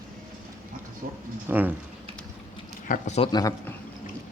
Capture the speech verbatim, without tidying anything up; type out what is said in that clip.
ผักสด อืม ผักสดนะครับ